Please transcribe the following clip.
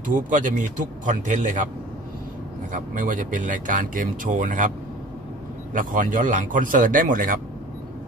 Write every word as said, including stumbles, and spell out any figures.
YouTube ก็จะมีทุกคอนเทนต์เลยครับ นะครับไม่ว่าจะเป็นรายการเกมโชว์นะครับ ละครย้อนหลังคอนเสิร์ตได้หมดเลยครับ